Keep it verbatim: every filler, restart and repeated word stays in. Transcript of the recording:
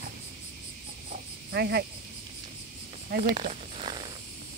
はいはい。はい、ウェット。